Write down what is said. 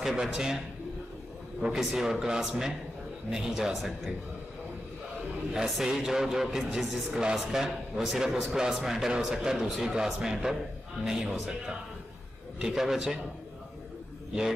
के बच्चे हैं वो किसी और क्लास में नहीं जा सकते। ऐसे ही जो जो जिस जिस क्लास का है वो सिर्फ उस क्लास में एंटर हो सकता है, दूसरी क्लास में एंटर नहीं हो सकता। ठीक है बच्चे, ये।